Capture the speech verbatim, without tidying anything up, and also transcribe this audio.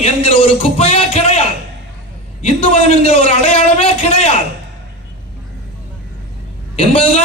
என்கிற ஒரு குப்பையே கிடையாது. இந்து மதம் என்கிற ஒரு அடையாளமே கிடையாது என்பதுதான்.